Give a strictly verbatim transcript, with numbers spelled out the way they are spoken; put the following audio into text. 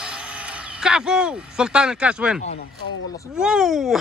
كفو سلطان الكاش وين؟ أنا. اوه والله سلطان. wow.